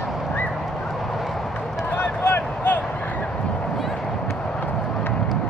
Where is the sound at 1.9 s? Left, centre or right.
Left.